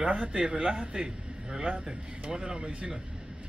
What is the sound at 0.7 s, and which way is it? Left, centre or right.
Speech, right.